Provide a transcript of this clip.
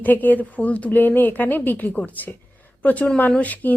থেকে ফুল তুলে এনে এখানে বিক্রি করছে। প্রচুর মানুষ।